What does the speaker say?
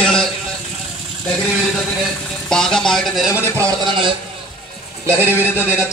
ലഹരി വിരുദ്ധത്തിന്റെ ഭാഗമായിട്ട് നിരവധി പ്രവർത്തനങ്ങൾ ലഹരി വിരുദ്ധ ദിനത്തിൽ.